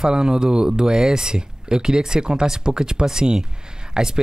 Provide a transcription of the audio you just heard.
Falando do S, eu queria que você contasse um pouco, tipo assim, a experiência.